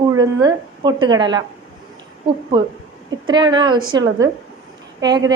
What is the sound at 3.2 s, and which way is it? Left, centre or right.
A woman's voice, centre.